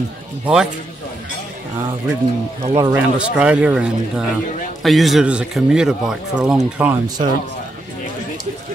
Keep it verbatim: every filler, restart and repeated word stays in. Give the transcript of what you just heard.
Bike. Uh, I've ridden a lot around Australia and uh, I used it as a commuter bike for a long time. So.